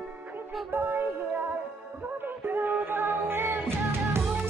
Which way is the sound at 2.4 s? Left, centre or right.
Right.